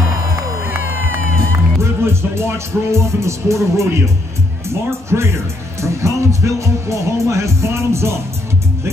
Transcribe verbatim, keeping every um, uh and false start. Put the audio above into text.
Privilege to watch grow up in the sport of rodeo. Mark Crater from Collinsville, Oklahoma has bottoms up.